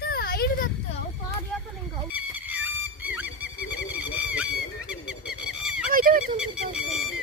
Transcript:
ಐದು.